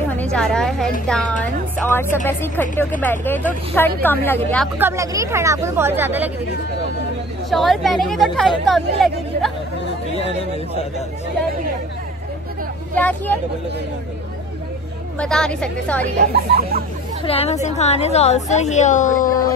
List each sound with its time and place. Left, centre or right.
0.1 s a woman's voice: centre
4.7 s speech: centre
7.4 s speech: centre
12.9 s speech: centre
15.1 s speech: centre
16.2 s speech: right
17.2 s a woman's voice: centre